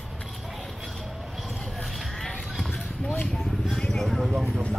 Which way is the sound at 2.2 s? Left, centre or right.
Centre.